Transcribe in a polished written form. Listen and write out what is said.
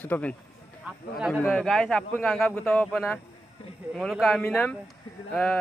Sutopin. Odokké guys, appíng kangkap gíto péna. Ngolukké aminém.